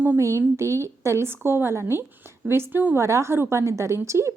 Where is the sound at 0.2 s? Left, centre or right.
Right.